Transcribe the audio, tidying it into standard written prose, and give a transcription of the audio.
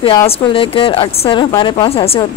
प्याज को लेकर अक्सर हमारे पास ऐसे होते।